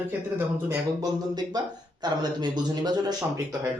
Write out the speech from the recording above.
ক্ষেত্রে যখন তুমি একক বন্ধন দেখবা, তার মানে তুমি বুঝে নিবা যে ওটা সম্পৃক্ত।